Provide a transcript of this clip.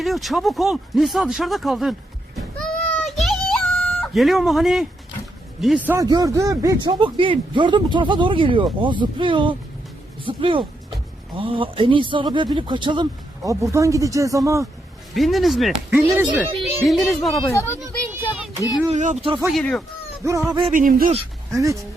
Geliyor, çabuk ol. Nisa, dışarıda kaldın. Baba geliyor. Geliyor mu hani? Nisa, gördüm. Bin çabuk bin. Gördüm, bu tarafa doğru geliyor. Aa, zıplıyor. Zıplıyor. Aa, en iyisi arabaya binip kaçalım. Aa, buradan gideceğiz ama. Bindiniz mi? Bindiniz mi? Bindiniz mi arabaya? Çabuk bin, çabuk. Geliyor ya, bu tarafa geliyor. Dur, arabaya bineyim, dur. Evet.